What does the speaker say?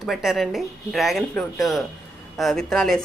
పెట్టారండి dragon fruit విత్తనాలు వేసి.